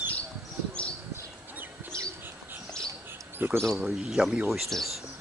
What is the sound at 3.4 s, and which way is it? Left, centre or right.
Speech, right.